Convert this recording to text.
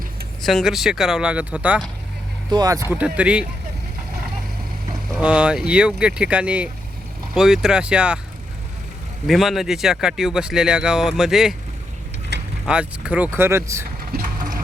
संघर्ष करावा लागत होता, तो आज कुठंतरी योग्य ठिकाणी पवित्र अशा भीमा नदीच्या काठी बसलेल्या गावामध्ये आज खरोखरच.